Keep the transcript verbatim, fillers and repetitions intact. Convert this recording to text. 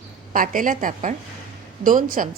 पातेल्यात आपण दोन चमचे.